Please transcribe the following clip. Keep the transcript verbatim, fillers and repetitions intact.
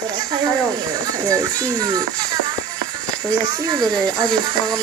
사용. 네, 씨유. 저희가 씨유 노래 아주 사랑합니다.